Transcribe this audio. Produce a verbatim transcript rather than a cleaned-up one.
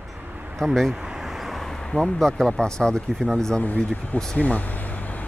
Também. Vamos dar aquela passada aqui, finalizando o vídeo aqui por cima.